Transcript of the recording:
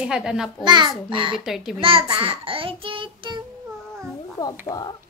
I had a nap also, maybe 30 minutes na. Baba.